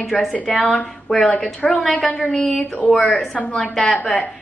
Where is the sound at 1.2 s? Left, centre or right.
Left.